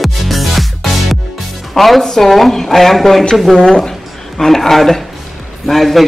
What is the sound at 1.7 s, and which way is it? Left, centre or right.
A woman's voice, centre.